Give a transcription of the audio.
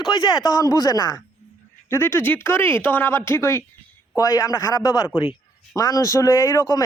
কই যায় তখন বুঝে না, যদি একটু জিদ করি তখন আবার ঠিক ওই কয় আমরা খারাপ ব্যবহার করি। মানুষ হলো এইরকম।